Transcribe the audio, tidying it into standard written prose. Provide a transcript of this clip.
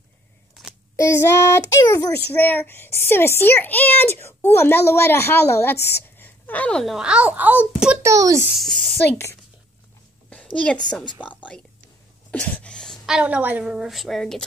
Is that a reverse rare Simisear and, ooh, a Meloetta Holo. That's, I don't know. I'll put those, like, you get some spotlight. I don't know why the reverse rare gets